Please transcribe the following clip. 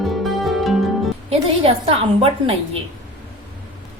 हे दही जास्त आंबट नाहीये.